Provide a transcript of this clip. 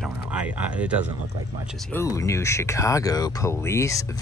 I don't know. It doesn't look like much is here. Ooh, new Chicago police